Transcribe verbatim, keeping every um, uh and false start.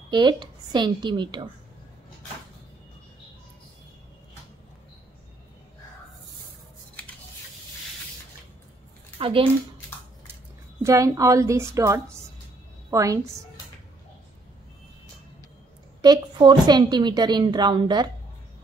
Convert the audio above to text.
eight centimeter. Again join all these dots points. Take four centimeter in rounder.